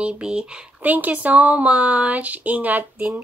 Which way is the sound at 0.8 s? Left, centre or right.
Right.